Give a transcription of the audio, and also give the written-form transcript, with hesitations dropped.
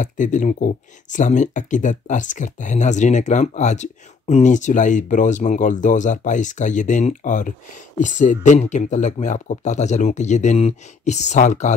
दिलों को सलाम अकीदत अर्ज़ करता है। नाज़रीन इकराम, आज 19 जुलाई बरोज़ मंगल 2022 का ये दिन और इस दिन के मुतल्लिक मैं आपको बताता चलूँ कि ये दिन इस साल का।